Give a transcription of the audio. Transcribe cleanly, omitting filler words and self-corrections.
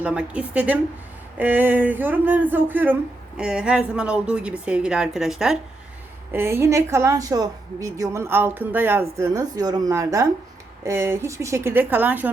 İstedim. Yorumlarınızı okuyorum. Her zaman olduğu gibi sevgili arkadaşlar. Yine Kalanço videomun altında yazdığınız yorumlarda hiçbir şekilde Kalanço